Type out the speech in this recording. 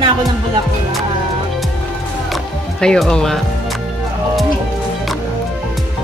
Na ako ng bulaklak. Ay, oo nga.